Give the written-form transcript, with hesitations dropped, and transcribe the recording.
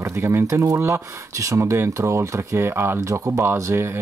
Praticamente nulla, ci sono dentro, oltre che al gioco base,